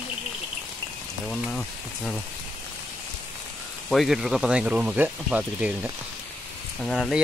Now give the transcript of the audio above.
அது ஒன்றும் பிரச்சனை இல்லை. போய்கிட்டு இருக்கோம் இப்போ தான் எங்கள் ரூமுக்கு. பார்த்துக்கிட்டே இருங்க. அங்கே நிறைய.